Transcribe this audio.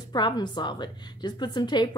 Problem solve it. Just put some tape.